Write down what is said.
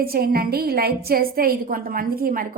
చేయండి. లైక్ చేస్తే ఇది కొంతమందికి మరి.